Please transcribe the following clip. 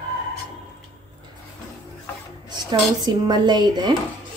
Stove ಸಿಮ್ಮಲ್ಲೇ ಇದೆ.